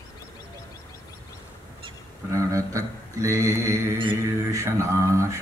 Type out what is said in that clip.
प्रणतक्लेशनाशाय।